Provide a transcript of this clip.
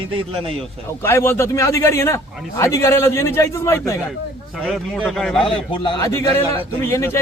इथला नाही हो साहेब. अहो, काय बोलता तुम्ही? अधिकारी आहे ना? अधिकाऱ्याला NHAIच माहित नाही का? सगळ्यात मोठं काय माहिती आहे का? अधिकाऱ्याला तुम्ही NHI.